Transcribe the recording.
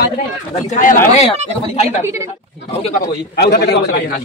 Okay पापा कोई।